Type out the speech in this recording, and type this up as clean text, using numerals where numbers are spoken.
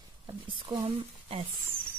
अब इसको हम एस।